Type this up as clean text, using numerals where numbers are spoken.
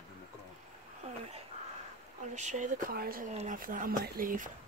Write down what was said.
Alright, I'll just show you the cars and then after that I might leave.